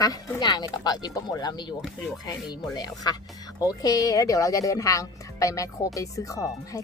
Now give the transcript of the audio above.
ทุกอย่างในกระเป๋าจิ๊บก็หมดแล้วมีอยู่แค่นี้หมดแล้วค่ะ โอเค แล้วเดี๋ยวเราจะเดินทางไปแมคโครไปซื้อของให้